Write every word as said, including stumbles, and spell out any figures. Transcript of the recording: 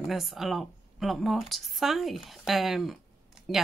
There's a lot, a lot more to say. Um, yeah.